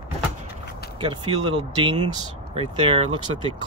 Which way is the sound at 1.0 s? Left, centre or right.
Centre.